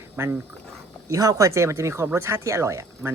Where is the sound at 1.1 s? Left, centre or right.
Right.